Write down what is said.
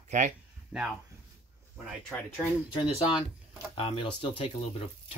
Okay, now when I try to turn this on, it'll still take a little bit of